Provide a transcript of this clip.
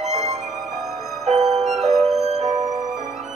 (no speech)